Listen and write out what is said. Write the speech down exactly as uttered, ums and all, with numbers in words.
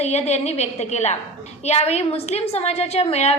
सय्यद यांनी व्यक्त केला. यावेळी मुस्लिम समाजाच्या मेळाव्या.